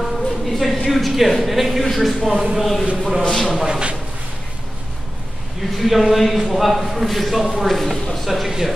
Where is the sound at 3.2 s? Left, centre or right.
Centre.